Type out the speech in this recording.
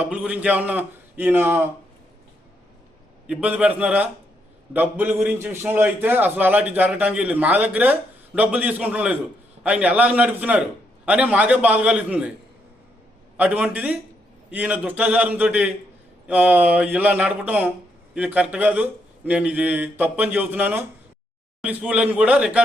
డబ్బుల గురించి ఏమన్నా ఈయన ఇబ్బంది పెడుతున్నారా? డబ్బుల గురించి విషయంలో అయితే అసలు అలాంటి జరగటానికి లేదు. మా దగ్గరే డబ్బులు తీసుకుంటాం లేదు, ఆయన ఎలా నడుపుతున్నారు అనే మాకే బాధ కలుగుతుంది. అటువంటిది ఈయన దుష్టాచారంతో ఇలా నడపడం ఇది కరెక్ట్ కాదు. నేను ఇది తప్పని చెబుతున్నాను. స్కూల్ అని కూడా రికార్డ్.